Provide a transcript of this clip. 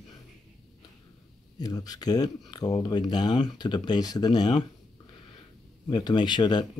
It looks good. Go all the way down to the base of the nail. We have to make sure that